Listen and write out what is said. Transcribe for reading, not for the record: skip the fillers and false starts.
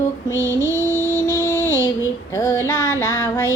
रुक्मिणीने विठ्ठलाला.